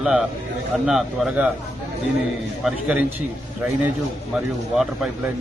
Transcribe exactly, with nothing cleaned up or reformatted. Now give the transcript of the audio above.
అన్న త్వరగా దీన్ని పరిష్కరించి డ్రైనేజు మరియు water pipe line.